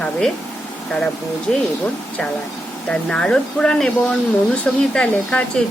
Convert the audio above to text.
তারা বোঝে এবং চালায়। তার নারদ পুরাণ এবং মনুসংহিতায় লেখা আছে,